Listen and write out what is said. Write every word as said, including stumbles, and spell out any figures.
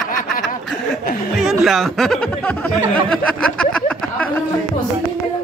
Ayun lang. Ako naman po, sige na lang.